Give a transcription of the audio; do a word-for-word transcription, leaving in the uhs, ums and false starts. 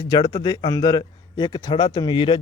جڑت دے اندر اک تھڑا تعمیر ہے۔